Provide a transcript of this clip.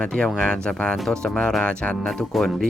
มาเที่ยวงานสะพานทศมราชันนะทุกคน